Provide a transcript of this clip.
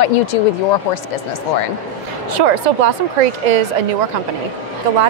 What you do with your horse business, Lauren. Sure. So Blossom Creek is a newer company. A lot